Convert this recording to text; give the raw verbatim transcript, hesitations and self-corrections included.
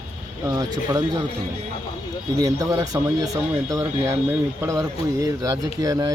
ఆ, చెప్పడం జరుగుతుంది. ఇది ఎంతవరకు సమంజసము, ఎంతవరకు న్యాయం? మేము ఇప్పటివరకు ఏ రాజకీయ నాయకులు.